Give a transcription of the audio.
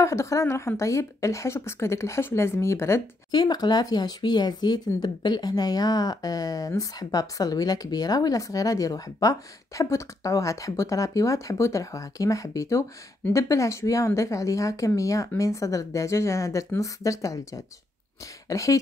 واحدة أخرى نروح نطيب الحشو parce que هذاك الحشو لازم يبرد. في مقلة فيها شوية زيت ندبل هنايا نص حبه بصل ولا كبيرة ولا صغيرة ديروا حبه، تحبوا تقطعوها تحبوا ترابيوها تحبوا ترحوها كيما حبيتوا. ندبلها شوية ونضيف عليها كمية من صدر الدجاج، أنا درت نص صدر تاع الدجاج رحيت.